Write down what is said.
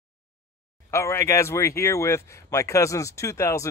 All right, guys, we're here with my cousin's 2000.